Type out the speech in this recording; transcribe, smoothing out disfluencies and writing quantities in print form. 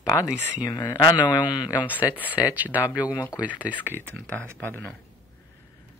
Raspado em cima, né? Ah, não, é um 77W alguma coisa que tá escrito. Não tá raspado, não.